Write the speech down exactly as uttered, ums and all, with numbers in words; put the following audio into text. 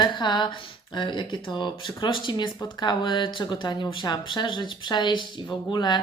Pecha, jakie to przykrości mnie spotkały, czego to ja nie musiałam przeżyć, przejść i w ogóle.